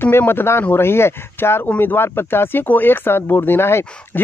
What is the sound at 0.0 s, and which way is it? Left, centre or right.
Speech, left.